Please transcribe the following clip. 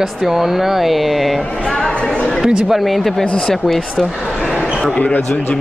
Castion e principalmente penso sia questo. Il raggiungimento.